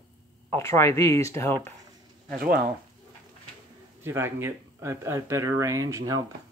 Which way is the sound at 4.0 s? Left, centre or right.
Centre.